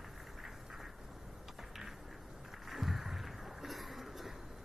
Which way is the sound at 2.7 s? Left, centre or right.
Centre.